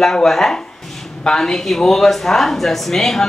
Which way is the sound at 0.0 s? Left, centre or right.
Centre.